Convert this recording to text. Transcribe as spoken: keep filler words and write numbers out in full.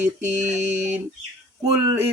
কুল।